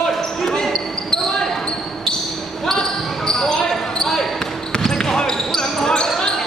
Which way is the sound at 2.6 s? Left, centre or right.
Centre.